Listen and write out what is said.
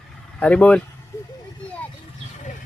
હરી બોલ.